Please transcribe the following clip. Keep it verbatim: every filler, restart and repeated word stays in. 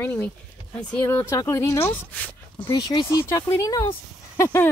Anyway, I see a little chocolatey nose. I'm pretty sure I see a chocolatey nose.